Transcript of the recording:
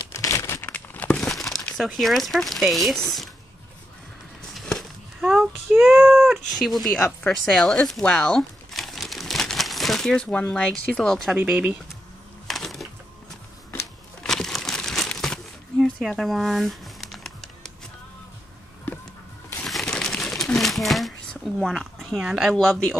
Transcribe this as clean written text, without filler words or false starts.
So here is her face. How cute! She will be up for sale as well. So here's one leg. She's a little chubby baby. Here's the other one. And then here's one hand. I love the